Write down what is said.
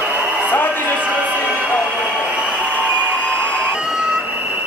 Sadece şurası elini kaldırdı.